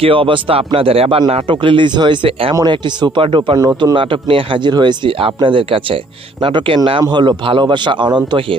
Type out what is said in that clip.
কি অবস্থা আপনাদের? এবার নাটক রিলিজ হয়েছে এমন একটি সুপার ডুপার নতুন নাটক নিয়ে হাজির হয়েছি আপনাদের কাছে। নাটকের নাম হলো ভালোবাসা অনন্তহীন।